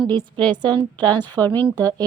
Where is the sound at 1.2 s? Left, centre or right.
Left.